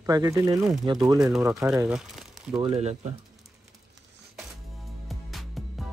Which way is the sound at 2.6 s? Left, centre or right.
Right.